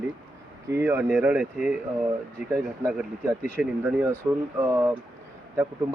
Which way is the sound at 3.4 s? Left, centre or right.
Centre.